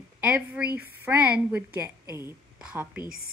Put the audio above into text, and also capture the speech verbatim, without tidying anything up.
Every friend would get a puppy.